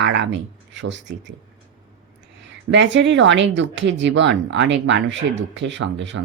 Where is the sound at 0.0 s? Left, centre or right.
Right.